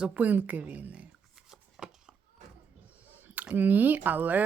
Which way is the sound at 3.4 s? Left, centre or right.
Right.